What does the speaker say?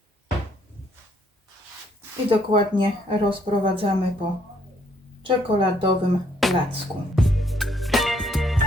I dokładnie rozprowadzamy po czekoladowym placku.